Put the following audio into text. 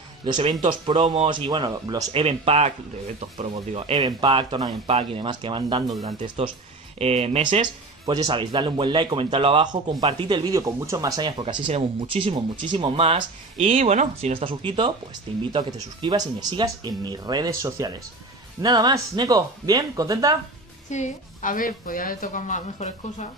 Los eventos promos y bueno, los event pack, eventos promos digo, event pack, tournament pack y demás que van dando durante estos meses. Pues ya sabéis, darle un buen like, comentarlo abajo, compartid el vídeo con muchos más años porque así seremos muchísimos, muchísimos más. Y bueno, si no estás suscrito, pues te invito a que te suscribas y me sigas en mis redes sociales. Nada más, Neko, ¿bien? ¿Contenta? Sí, a ver, podía haber tocado mejores cosas.